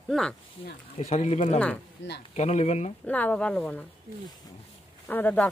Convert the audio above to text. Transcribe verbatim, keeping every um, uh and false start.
না। এই শাড়ি নেবেন না? না। কেন নেবেন না? না বাবা, নেবো না, আমাদের দরকার।